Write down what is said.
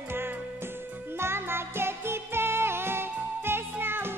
Мама ќе ти пее песна.